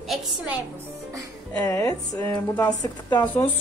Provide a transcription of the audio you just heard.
Ekşi meybuz. Evet, buradan sıktıktan sonra.